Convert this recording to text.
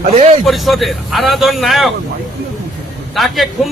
পরিষদের আরাধন নায়ক, তাকে খুন।